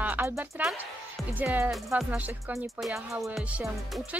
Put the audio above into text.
Albert Ranch, gdzie dwa z naszych koni pojechały się uczyć.